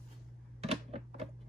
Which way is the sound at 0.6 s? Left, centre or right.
Centre.